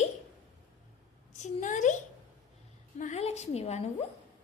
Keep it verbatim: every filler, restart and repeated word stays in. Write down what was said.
చిన్నారి మహాలక్ష్మివా నువ్వు?